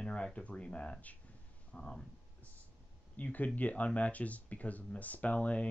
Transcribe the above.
Interactive rematch. You could get unmatches because of misspelling.